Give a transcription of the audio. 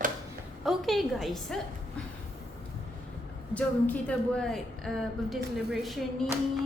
Okay guys, jom kita buat birthday celebration ni.